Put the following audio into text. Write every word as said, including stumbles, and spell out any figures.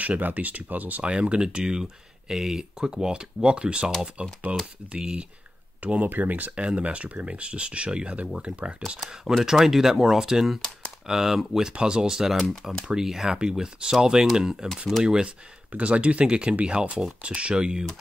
About these two puzzles, I am going to do a quick walk walkthrough solve of both the Duomo Pyraminx and the Master Pyraminx, just to show you how they work in practice. I'm going to try and do that more often um, with puzzles that I'm, I'm pretty happy with solving and I'm familiar with, because I do think it can be helpful to show you.